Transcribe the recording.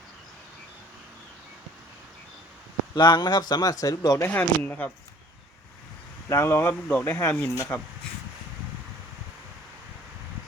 รางนะครับ สามารถใส่ลูกดอกได้ 5 มิลนะครับ รางรองรับลูกดอกได้ 5 มิลนะครับ